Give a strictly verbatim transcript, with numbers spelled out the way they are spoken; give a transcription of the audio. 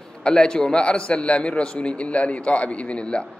Allah ya ce wa ma arsalna min rasulin illa li ta'a bi idhnillah.